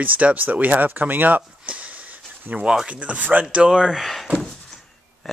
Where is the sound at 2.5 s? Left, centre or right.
Right.